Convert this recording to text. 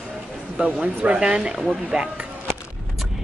But once we're done, we'll be back.